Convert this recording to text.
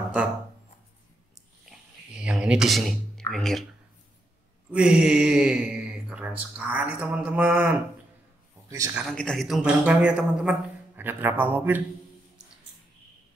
Mantap. Yang ini di sini, di pinggir. Wih, keren sekali teman-teman. Oke, sekarang kita hitung bareng-bareng ya teman-teman. Ada berapa mobil?